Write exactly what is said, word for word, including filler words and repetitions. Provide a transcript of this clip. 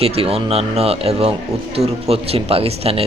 অন্যান্য এবং উত্তর-পশ্চিম পাকিস্তানের।